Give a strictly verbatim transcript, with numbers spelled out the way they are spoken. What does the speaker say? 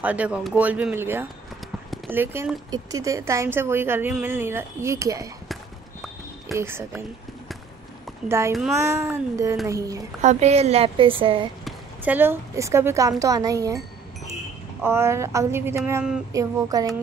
और देखो गोल्ड भी मिल गया, लेकिन इतनी देर टाइम से वही कर रही हूँ, मिल नहीं रहा। ये क्या है? एक सेकेंड, डायमंड नहीं है, अबे ये लैपिस है। चलो इसका भी काम तो आना ही है। और अगली वीडियो में हम ये वो करेंगे।